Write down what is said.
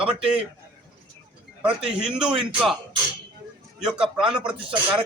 కాబట్టి ప్రతి హిందూ ఇంట్లో ఈ యొక్క ప్రాణ ప్రతిష్ఠ.